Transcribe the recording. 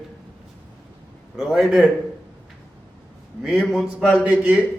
Provided మీ మున్సిపాలిటీకి.